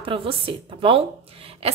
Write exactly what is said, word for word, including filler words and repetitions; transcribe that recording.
Pra você, tá bom?